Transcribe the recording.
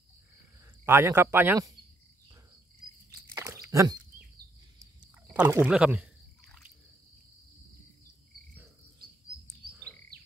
ปลายังครับ ปลายัง นั่น ปลาหลงอุ่มเลยครับนี่